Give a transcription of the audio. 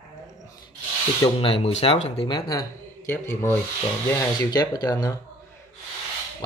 Cái chung này 16 cm ha, chép thì 10, còn với hai siêu chép ở trên nữa.